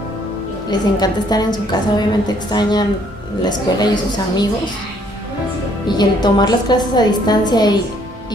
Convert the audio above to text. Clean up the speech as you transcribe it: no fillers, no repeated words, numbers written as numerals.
Les encanta estar en su casa, obviamente extrañan la escuela y sus amigos. Y el tomar las clases a distancia y